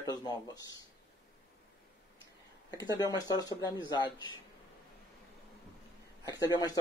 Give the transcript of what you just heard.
Novas. Aqui também é uma história sobre amizade. Aqui também é uma história.